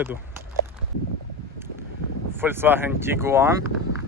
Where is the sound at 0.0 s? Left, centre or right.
Centre.